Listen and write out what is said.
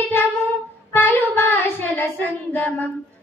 పలు భాషల సంగమం.